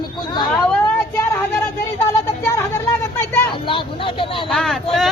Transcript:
अहो, 4000 जरी झालं तर 4000 लागत नाही तर. लागू नाही. हा, तर.